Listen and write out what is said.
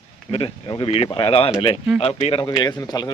എന്നിട്ട് നമുക്ക് വീഡിയോ പറയാം. അതാണല്ലേ, അത് ക്ലിയർ. നമുക്ക് ഏകദേശം സ്ഥലത്ത്.